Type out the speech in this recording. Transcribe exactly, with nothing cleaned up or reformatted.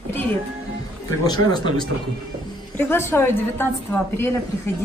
Привет! Приглашаю нас на выставку. Приглашаю девятнадцатого апреля, приходите.